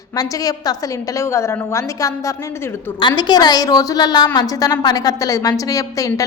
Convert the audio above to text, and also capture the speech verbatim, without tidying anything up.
మంచిగా చెప్తే అసలు ఇంటలేవు కదరా నువ్వు, అందుకే అందరు నిన్ను తిడుతుర్రు. అందుకే రా ఈ రోజులల్లా మంచితనం పనికత్తలేదు, మంచిగా చెప్తే ఇంట.